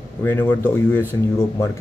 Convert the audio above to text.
Whenever the US and Europe market.